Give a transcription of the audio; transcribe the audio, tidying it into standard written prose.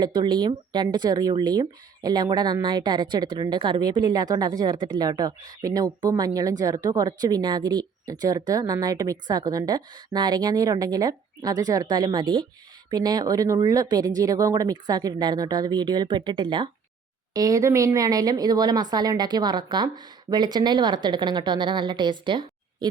വെളുത്തുള്ളിയും 2 ചെറിയുള്ളിയും എല്ലാം കൂടെ നന്നായിട്ട് അരച്ചെടുത്തിട്ടുണ്ട്. കറിവേപ്പില ഇല്ലാത്തതുകൊണ്ട് അത് ചേർത്തിട്ടില്ല കേട്ടോ. പിന്നെ ഉപ്പും മഞ്ഞളും ചേർത്തു. കുറച്ച് വിനാഗിരി ചേർത്ത് നന്നായിട്ട് മിക്സ് ആക്കുന്നുണ്ട്. നാരങ്ങാ നീരുണ്ടെങ്കിൽ അത് ചേർത്താലും മതി. പിന്നെ ഒരു നുള്ള് പെരുംജീരകവും കൂടെ മിക്സ് ആക്കിയിട്ടുണ്ടായിരുന്നു കേട്ടോ. അത് വീഡിയോയിൽ പെട്ടിട്ടില്ല. ഏത് മീൻ വേണേലും ഇതുപോലെ മസാല ഉണ്ടാക്കി വറക്കാം. വെളിച്ചെണ്ണയിൽ വറുത്തെടുക്കണം കേട്ടോ, അന്നേരം നല്ല ടേസ്റ്റ്.